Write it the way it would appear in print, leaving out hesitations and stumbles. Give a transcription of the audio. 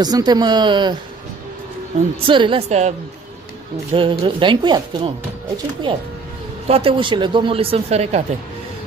Suntem în țările astea de încuiat, că nu, aici e încuiat. Toate ușile Domnului sunt ferecate.